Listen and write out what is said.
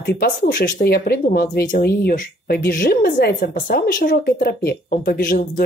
Ты послушай, что я придумал, ответил ей еж. Побежим мы зайцем по самой широкой тропе. Он побежал вдоль.